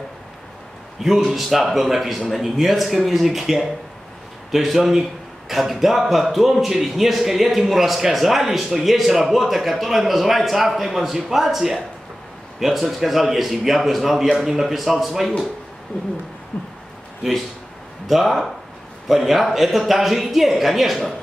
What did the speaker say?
Юденштадт был написан на немецком языке. То есть он не... Когда потом, через несколько лет, ему рассказали, что есть работа, которая называется «Автоэмансипация», Герцль сказал, если бы я бы знал, я бы не написал свою. То есть, да, понятно, это та же идея, конечно.